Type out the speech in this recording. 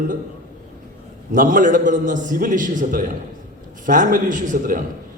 നമ്മൾ ഇടപെടുന്ന civil issues എത്രയാണ്, ഫാമിലി ഇഷ്യൂസ് എത്രയാണ്?